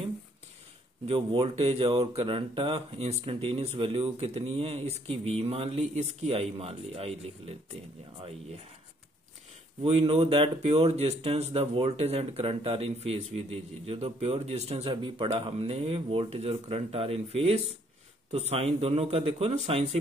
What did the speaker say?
जो वोल्टेज और current instantaneous value कितनी है, इसकी V मान ली, इसकी I मान ली, I लिख लेते हैं, I है। We know that pure resistance the voltage and current are in phase with each. जो तो प्योर रेजिस्टेंस अभी पढ़ा हमने, वोल्टेज और current are in phase, तो साइन दोनों का देखो ना, साइन से।